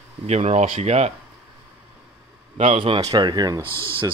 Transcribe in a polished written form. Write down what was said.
Giving her all she got. That was when I started hearing the sizzling.